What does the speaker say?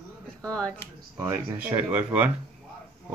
It's hard. Alright, you're going to show it to everyone?